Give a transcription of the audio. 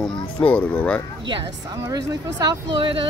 Florida, though, right? Yes, I'm originally from South Florida.